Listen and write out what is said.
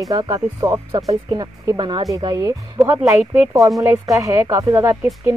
काफ़ी soft supple skin आपकी बना देगा ये। बहुत light weight formula इसका है, काफ़ी ज़्यादा आपकी स्किन।